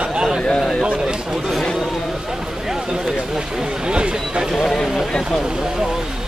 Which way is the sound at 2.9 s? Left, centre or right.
Right.